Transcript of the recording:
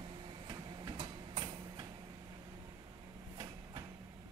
(no speech)